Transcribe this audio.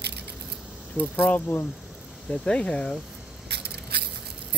to a problem that they have.